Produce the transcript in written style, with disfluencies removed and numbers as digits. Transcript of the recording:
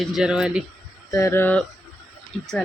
डेंजरवाली. तर चला.